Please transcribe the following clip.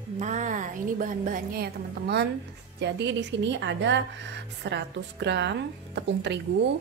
Nah, ini bahan-bahannya ya teman-teman. Jadi di sini ada 100 gram tepung terigu.